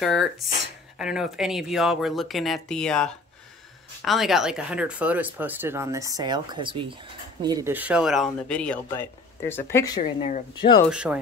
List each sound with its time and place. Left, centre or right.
0.0 s speech: centre
10.9 s speech: centre